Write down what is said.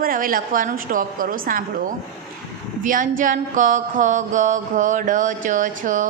હવે લખવાનું સ્ટોપ કરો, સાંભળો. વ્યંજન ક, ખ, ગ, ઘ, ડ, ચ, છ.